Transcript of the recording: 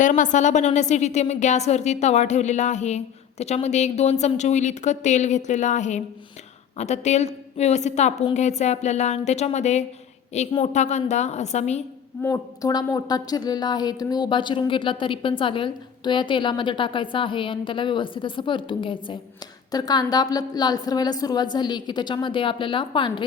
तर मसाला बनवण्यासाठी ते मी गॅसवरती तवा ठेवलेला आहे. त्याच्यामध्ये 1-2 चमचे होईल इतकं तेल घेतलेलं आहे. आता तेल व्यवस्थित तापवून घ्यायचं आहे आपल्याला आणि त्याच्यामध्ये एक मोठा कांदा असा मी थोडा मोठा चिरलेला आहे. तुम्ही उभा चिरून घेतला तरी पण चालेल, तो या तेलामध्ये टाकायचा आहे आणि त्याला व्यवस्थित असं परतून घ्यायचं आहे. तर कांदा आपला लालसर व्हायला सुरुवात झाली की त्याच्यामध्ये आपल्याला पांढरे